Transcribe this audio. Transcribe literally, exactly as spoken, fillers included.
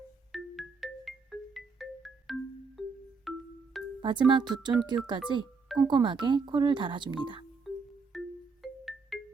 마지막 두 쫀규까지 꼼꼼하게 코를 달아줍니다.